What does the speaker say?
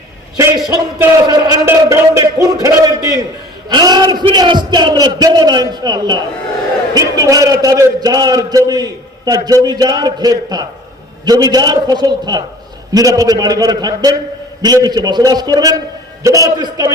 সেই সন্ত্রাস আর আন্ডারগ্রাউন্ডে খুন খারাপের দিন আর ফিরে আসতে আমরা দেব না ইনশাআল্লাহ। হিন্দু ভাইরা তাদের যার জমি, তার জমি যার ঘের থাক, জমি যার ফসল থাক, নিরাপদে বাড়ি ঘরে থাকবেন, মিলেমিশে বসবাস করবেন। জামাত ইসলামী।